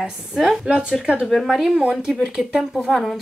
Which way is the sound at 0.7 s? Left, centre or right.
Centre.